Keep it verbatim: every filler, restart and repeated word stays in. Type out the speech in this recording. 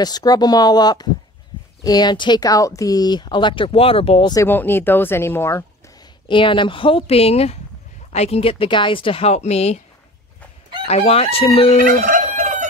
Scrub them all up and take out the electric water bowls. They won't need those anymore. And I'm hoping I can get the guys to help me. I want to move.